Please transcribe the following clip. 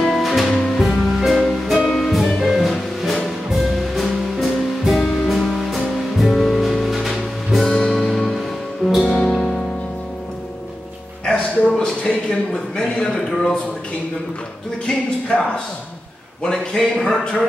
Esther was taken with many other girls of the kingdom to the king's palace. When it came her turn